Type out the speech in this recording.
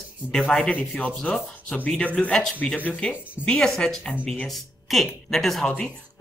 Divided if you observe. So BWH, BWK, BSH and BSK. That is how the